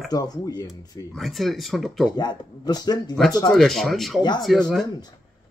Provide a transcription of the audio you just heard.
Dr. Who irgendwie. Meinst du, das ist von Dr. Who? Ja, bestimmt. Meinst du, das soll der Schallschraubenzieher sein? Bestimmt.